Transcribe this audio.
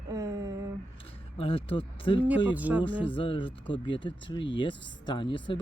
Ale to tylko i wyłącznie zależy od kobiety, czy jest w stanie sobie.